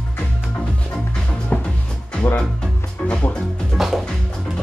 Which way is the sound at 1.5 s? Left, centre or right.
Left.